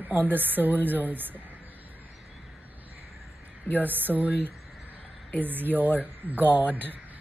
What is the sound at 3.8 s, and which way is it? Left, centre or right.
Speech, right.